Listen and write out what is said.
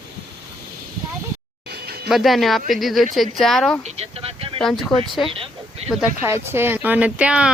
બધાને આપી દીધો છે ચારો, રંજકો છે, બધા ખાય છે અને ત્યાં.